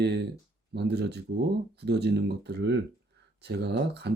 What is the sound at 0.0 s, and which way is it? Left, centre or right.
Speech, right.